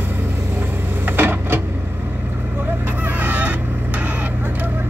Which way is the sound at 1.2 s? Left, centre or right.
Right.